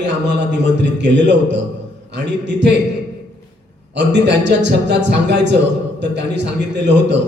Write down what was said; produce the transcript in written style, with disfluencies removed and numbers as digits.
आम्हाला निमंत्रित केलेलं होतं आणि तिथे अगदी त्यांच्याच शब्दात सांगायचं तर त्यांनी सांगितलेलं होतं.